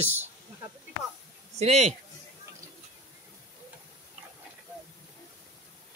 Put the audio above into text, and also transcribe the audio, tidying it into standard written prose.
Sini.